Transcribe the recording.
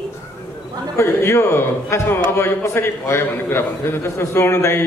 यो खासमा अब यो कसरी भयो भन्ने कुरा भन्छु। जस्तो स्वर्ण दाई।